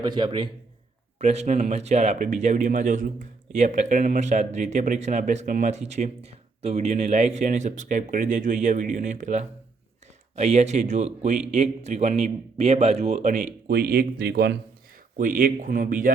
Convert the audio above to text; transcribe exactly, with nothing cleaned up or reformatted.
પછી આપણે પ્રશ્ન નંબર ચાર આપણે બીજા વિડીયોમાં જોઈશું. અહીંયા પ્રકરણ નંબર સાત દ્વિતીય પરીક્ષાના અભ્યાસક્રમમાંથી છે. તો વિડીયોને લાઇક, શેર અને સબસ્ક્રાઈબ કરી દેજો. અહીંયા વિડીયોને પહેલાં અહીંયા છે, જો કોઈ એક ત્રિકોણની બે બાજુઓ અને કોઈ એક ત્રિકોણ કોઈ એક ખૂણો બીજા.